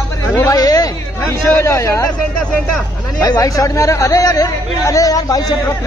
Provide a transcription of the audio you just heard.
ओ भाई ये पीछे हो जाओ यार। सेंटर सेंटर भाई, व्हाइट शर्ट में आ रहा। अरे यार, अरे यार भाई साहब।